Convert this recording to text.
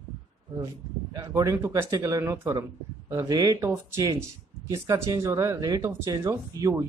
According to Castigliano theorem, rate of change किसका change हो रहा है? Rate of change of u।